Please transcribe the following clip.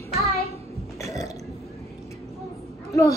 Bye.